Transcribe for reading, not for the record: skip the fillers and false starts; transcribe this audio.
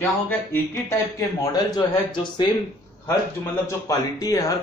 क्या हो गया, एक ही टाइप के मॉडल जो है, जो सेम हर जो मतलब जो क्वालिटी है हर।